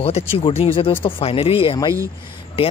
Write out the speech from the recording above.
बहुत अच्छी good news है दोस्तों, finally MI 10।